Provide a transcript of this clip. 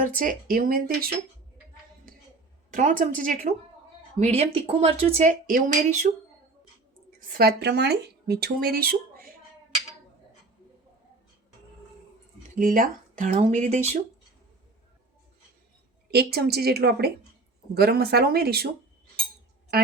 છે એ ઉમેરી દઈશું. 3 ચમચી જેટલું મીડિયમ તીખું મરચું છે એ ઉમેરીશું. સ્વાદ પ્રમાણે મીઠું ઉમેરીશું. લીલા ધાણા ઉમેરી દઈશું. 1 ચમચી જેટલો આપણે ગરમ મસાલો ઉમેરીશું.